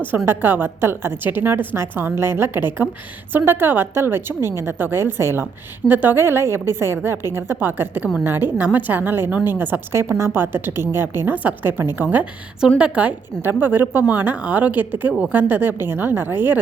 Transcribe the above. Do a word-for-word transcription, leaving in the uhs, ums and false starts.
சுண்டக்காய் வத்தல் அது செட்டிநாடு ஸ்நாக்ஸ் ஆன்லைனில் கிடைக்கும். சுண்டக்காய் வத்தல் வச்சும் நீங்கள் இந்த தொகையல் செய்யலாம். இந்த தொகையலை எப்படி செய்கிறது அப்படிங்கிறத பார்க்குறதுக்கு முன்னாடி நம்ம சேனலை இன்னும் நீங்கள் சப்ஸ்கிரைப் பண்ணால் பார்த்துட்ருக்கீங்க அப்படின்னா சப்ஸ்கிரைப் பண்ணிக்கோங்க. சுண்டைக்காய் ரொம்ப விருப்பமான ஆரோக்கியத்துக்கு உகந்தது அப்படிங்கிறனால நிறைய.